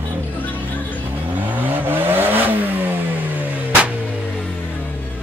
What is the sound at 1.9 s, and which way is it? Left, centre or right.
Vehicle, right.